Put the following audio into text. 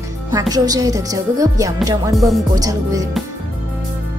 Hoặc Rosé thực sự có góp giọng trong album của Taylor Swift.